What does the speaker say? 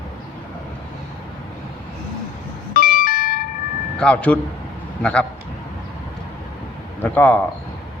9 ชุดนะครับ แล้วก็